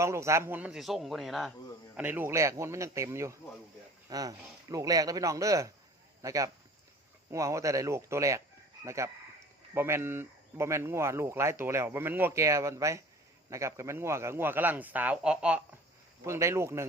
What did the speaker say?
องลูกสามหุ่นมันสิส่งกว่านี้นะ เออแม่น อันนี้ลูกแรกหุ่นมันยังเต็มอยู่ งัวลูกแรก ลูกแรกนะพี่น้องเด้อนะครับ งัวหัวแต่ได้ลูกตัวแรกนะครับ บ่แม่นงัวลูกหลายตัวแล้วบ่แม่นงัวแก่มันไป นะครับก็แม่นงัวกับงัวกำลังสาวอ้อๆเพิ่งได้ลูกหนึ่ง